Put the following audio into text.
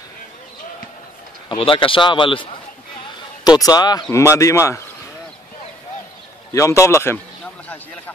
עבודה קשה, אבל תוצאה מדהימה. יום טוב לכם. גם לך, שיהיה לך.